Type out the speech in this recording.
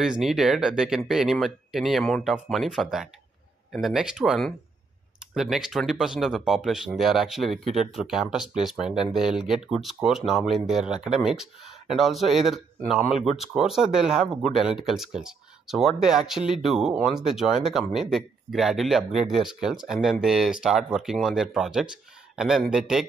Is needed, they can pay any amount of money for that. And the next one, the next 20% of the population, they are actually recruited through campus placement, and they'll get good scores normally in their academics, and also either normal good scores or they'll have good analytical skills. So what they actually do once they join the company, they gradually upgrade their skills, and then they start working on their projects, and then they take